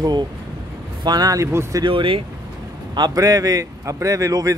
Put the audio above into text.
Fanali posteriori, a breve lo vedrete.